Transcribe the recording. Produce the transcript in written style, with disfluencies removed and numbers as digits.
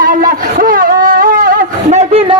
Medina.